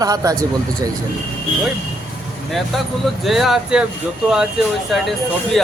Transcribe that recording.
হাত আছে বলতে চাইছেন? ওই নেতাগুলো যে আছে, যত আছে ওই সাইডে সবই।